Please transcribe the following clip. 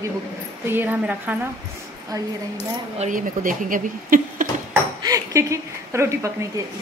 तो ये रहा मेरा खाना और ये रही मैं, और ये मेरे को देखेंगे अभी क्योंकि रोटी पकने के।